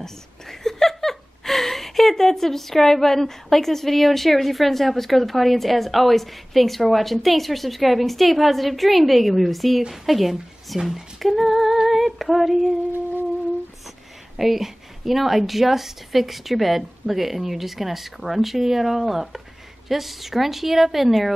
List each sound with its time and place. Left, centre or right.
0.0 s a woman's voice: centre
10.8 s a woman's voice: centre
11.1 s female singing: centre
14.3 s a woman's voice: centre